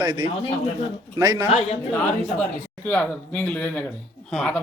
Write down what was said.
आहे ते नाही ना? निघले त्यांच्याकडे आता.